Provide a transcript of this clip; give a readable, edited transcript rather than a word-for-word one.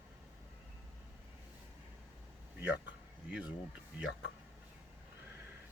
Як? Її звуть Як.